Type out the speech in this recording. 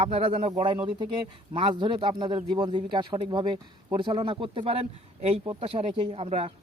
আপনারা যেন গড়াই নদী থেকে মাছ ধরে আপনাদের জীবন জীবিকা সঠিকভাবে পরিচালনা করতে পারেন, এই প্রত্যাশা রেখেই আমরা।